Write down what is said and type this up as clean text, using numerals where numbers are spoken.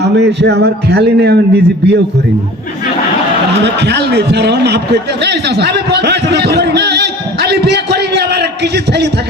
আমি সে আমার খেয়ালই নেই, আমি নিজে বিয়েও করিনি, আমার খেয়াল নেই স্যার, আমার মাফ করতে। এই চাচা। আমি বলছি বিয়ে করিনি, আমি বিয়ে করিনি, আমার কিছু ছেলে থাকে।